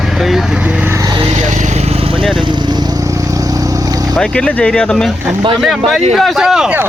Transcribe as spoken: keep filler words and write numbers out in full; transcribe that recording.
કઈ જગ્યાએ જઈ રહ્યા છે તે તો બન્યા રહેજો વિડીયોમાં. ભાઈ, કેટલે જઈ રહ્યા તમે? અંબાજી. અંબાજી.